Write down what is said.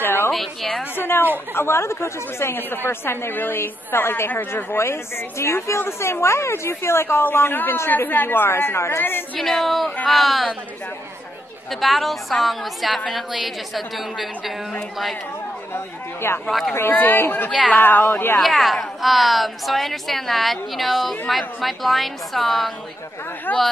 Thank you. So now, a lot of the coaches were saying it's the first time they really felt like they heard your voice. Do you feel the same way, or do you feel like all along you've been true to who you are as an artist? You know, the battle song was definitely just a doom, doom, doom, like, yeah, rock and crazy, roll. Yeah. Loud, yeah. Yeah. So I understand that. You know, my blind song was.